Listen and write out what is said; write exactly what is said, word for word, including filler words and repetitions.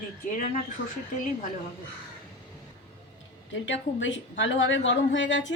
দিচ্ছি। এই রান্নাটা সর্ষের তেলই ভালো হবে। তেলটা খুব বেশি ভালোভাবে গরম হয়ে গেছে।